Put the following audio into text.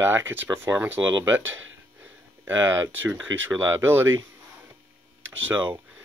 Back its performance a little bit to increase reliability. So.